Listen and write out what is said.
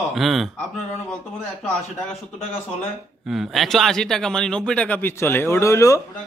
আপনার বর্তমানে 180 টাকা 70 টাকা চলে। 180 টাকা মানে 90 টাকা পিস চলে। ওটা হইলো।